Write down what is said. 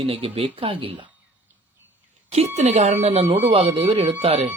ನಿನಗೆ ಬೇಕಾಗಿಲ್ಲ. ಕೀರ್ತನೆಗಾರನನ್ನು ನೋಡುವಾಗ ದೇವರು ಹೇಳುತ್ತಾರೆ.